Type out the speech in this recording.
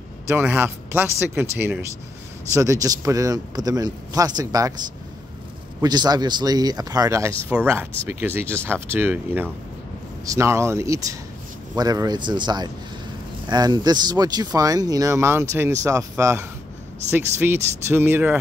Don't have plastic containers, so they just put them in plastic bags, which is obviously a paradise for rats because they just have to, you know, snarl and eat whatever it's inside. And this is what you find, you know, mountains of 6 feet, 2 meter.